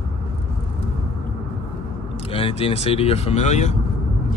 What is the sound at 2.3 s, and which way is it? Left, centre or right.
Speech, centre.